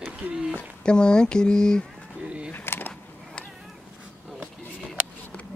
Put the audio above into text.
Hey, kitty. Come on, kitty. Kitty. Oh, kitty.